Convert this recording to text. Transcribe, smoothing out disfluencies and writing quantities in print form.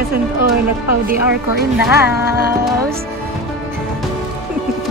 And oil at Pau de Arco in the house.